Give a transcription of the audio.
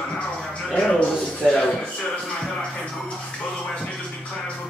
Ew, said.